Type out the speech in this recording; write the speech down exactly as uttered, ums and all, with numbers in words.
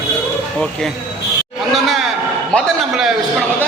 Okay, வந்தோடனே மதன் நம்மளை wish பண்ண.